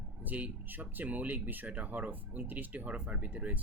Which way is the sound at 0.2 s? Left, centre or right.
Right.